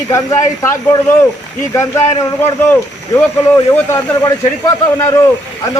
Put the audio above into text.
గంజాయి తాగకూడదు, ఈ గంజాయిని ఉండకూడదు. యువకులు యువత అందరూ కూడా చెడిపోతూ ఉన్నారు.